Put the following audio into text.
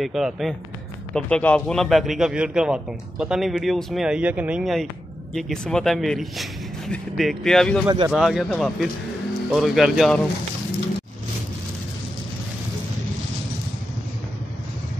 लेकर आते हैं, तब तक आपको ना बेकरी का विज़िट करवाता हूँ। पता नहीं वीडियो उसमें आई है कि नहीं आई, ये किस्मत है मेरी। देखते हैं। अभी तो मैं घर आ गया था वापस और घर जा रहा हूँ।